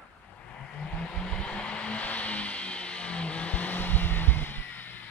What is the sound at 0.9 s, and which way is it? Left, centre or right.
Vehicle, centre.